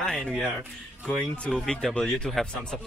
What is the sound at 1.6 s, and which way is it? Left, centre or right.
Speech, centre.